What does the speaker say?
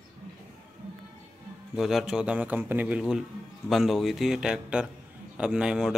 2014 में कंपनी बिल्कुल बंद हो गई थी ये ट्रैक्टर। अब नए मॉडल।